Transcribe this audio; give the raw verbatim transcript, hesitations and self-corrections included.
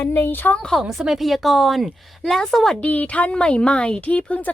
ในช่องของสมัยพยากรณ์และสวัสดีท่านใหม่ๆ ที่เพิ่งจะ